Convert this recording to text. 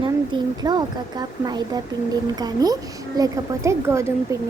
మనం దీంట్లో ఒక కప్ మైదా పిండిని కానీ లేకపోతే గోధుమ పిండి.